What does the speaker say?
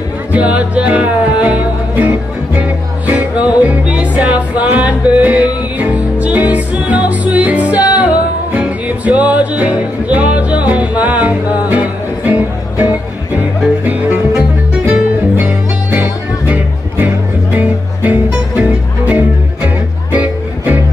Georgia, no peace I find, babe. Just no sweet soul keeps Georgia, Georgia on my mind.